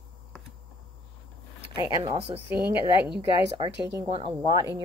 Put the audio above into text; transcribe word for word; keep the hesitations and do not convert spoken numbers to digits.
I am also seeing that you guys are taking on a lot in your